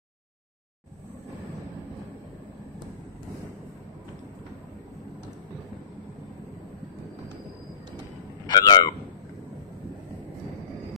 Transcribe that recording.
Hello.